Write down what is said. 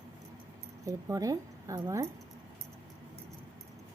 এরপরে আবার।